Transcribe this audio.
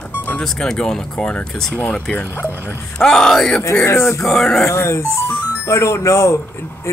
I'm just gonna go in the corner because he won't appear in the corner. Oh, he appeared in the corner! Does. I don't know.